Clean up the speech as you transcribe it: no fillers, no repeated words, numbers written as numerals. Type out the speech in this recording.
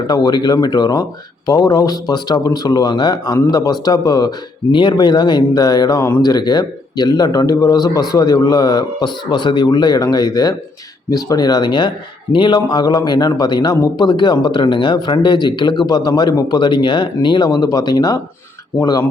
கரெக்டாக 1 கிலோமீட்டர் வரும். Power house bus ஸ்டாப்புன்னு சொல்லுவாங்க. அந்த bus stop nearby தாங்க இந்த இடம் அமைஞ்சிருக்கு. எல்லாம் 24 ஹவர்ஸும் பஸ் வசதி உள்ள இடங்க இது. மிஸ் பண்ணிடாதீங்க. நீளம் அகலம் என்னன்னு பார்த்தீங்கன்னா 30க்கு 52ங்க. ஃப்ரண்டேஜ் கிழக்கு பார்த்த மாதிரி 30 அடிங்க. நீளம் வந்து பார்த்தீங்கன்னா உங்களுக்கு.